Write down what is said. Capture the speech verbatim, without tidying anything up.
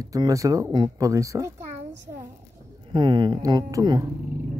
Mesela unutmadıysa. Bir tane şey. Hmm, unuttun mu?